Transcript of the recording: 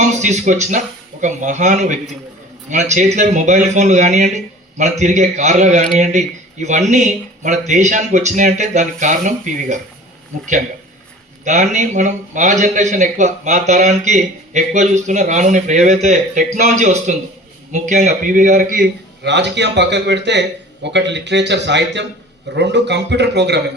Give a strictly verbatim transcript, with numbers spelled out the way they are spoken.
తీసుకొచ్చిన ఒక మహాను వ్యక్తి. మన చేతిలో మొబైల్ ఫోన్లు కానివ్వండి, మన తిరిగే కార్లు కానివ్వండి, ఇవన్నీ మన దేశానికి వచ్చినాయంటే దానికి కారణం పివి గారు ముఖ్యంగా. దాన్ని మనం మా జనరేషన్ ఎక్కువ, మా తరానికి ఎక్కువ చూస్తున్న. రానున్న ఇప్పుడు ఏవైతే టెక్నాలజీ వస్తుందో, ముఖ్యంగా పివి గారికి రాజకీయం పక్కకు పెడితే ఒకటి లిటరేచర్, సాహిత్యం, రెండు కంప్యూటర్ ప్రోగ్రామింగ్.